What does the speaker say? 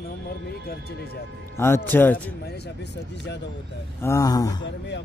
नवंबर में ही घर चले जाते हैं। अच्छा। अभी माइनस, अभी सर्दी ज्यादा होता है। हाँ। घर में।